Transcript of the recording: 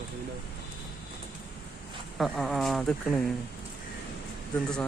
ആ ആ ആ അതൊക്കെയാണ്. ഇതെന്ത് സാധനം?